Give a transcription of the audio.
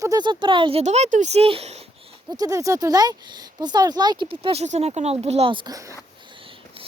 По 900 переглядів. Давайте всі до ті 900 людей поставлять лайки, підпишуться на канал, будь ласка.